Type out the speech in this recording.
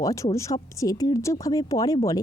বছর সবচেয়ে তির্যকভাবে পড়ে বলে।